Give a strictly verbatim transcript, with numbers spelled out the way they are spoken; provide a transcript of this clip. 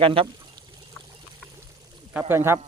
กันครับ ครับเพื่อนครับ